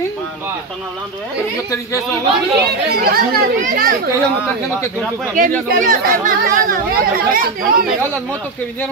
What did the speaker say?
Lo que están hablando es. Pero yo te dije eso, porque ellos me están diciendo que con su familia no me metan. Las motos que vinieron.